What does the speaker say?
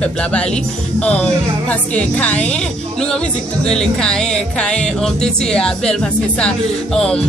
Pèp la ba li, paske Kayen, nou gen mizik tou rele Kayen, Kayen te tiye Abel paske sa.